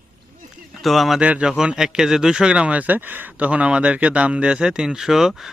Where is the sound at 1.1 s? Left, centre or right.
Right.